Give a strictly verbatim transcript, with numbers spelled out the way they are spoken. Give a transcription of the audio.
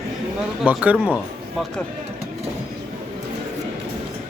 Şunları da Bakır mı o? Bakır.